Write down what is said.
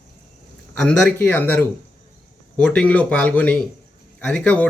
అందరికీ అందరూ ఓటింగ్లో పాల్గొని అధిక.